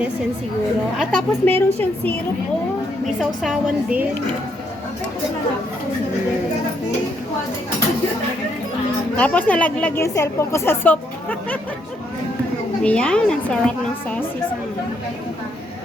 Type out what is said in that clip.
Yan siguro. At tapos meron siyang syrup, oh. May sausawan din. Tapos nalaglag yung cellphone ko sa soap. Ayan, ang sarap ng sausage.